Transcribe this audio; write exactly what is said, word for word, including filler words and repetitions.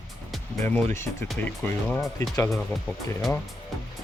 메모리 시트도 있고요. 뒷좌석 한번 볼게요.